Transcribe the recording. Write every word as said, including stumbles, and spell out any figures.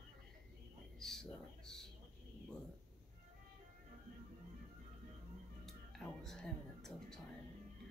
It sucks, but I was having a tough time.